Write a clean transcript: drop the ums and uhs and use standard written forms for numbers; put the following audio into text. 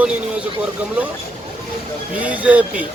నియోజకవర్గంలో బీజేపీ.